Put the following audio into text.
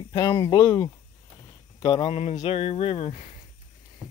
Pound blue caught on the Missouri River.